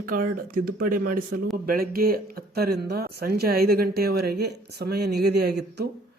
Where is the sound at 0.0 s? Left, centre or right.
Right.